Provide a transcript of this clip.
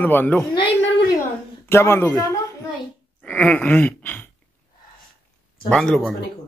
बांध लो। नहीं, मेरे को नहीं बांधना। क्या बांधोगे? नहीं। बांध लो, बांध लो।